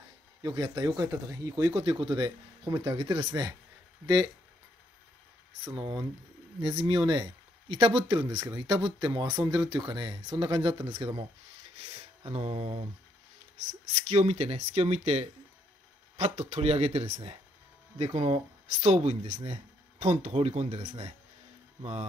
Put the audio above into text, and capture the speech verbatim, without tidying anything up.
よくやった、よくやったとね、いい子いい子ということで褒めてあげてですね、で、そのネズミをね、いたぶってるんですけど、いたぶっても遊んでるっていうかね、そんな感じだったんですけども、あのー、隙を見てね、隙を見て、パッと取り上げてですね、で、このストーブにですね、ポンと放り込んでですね、まあ、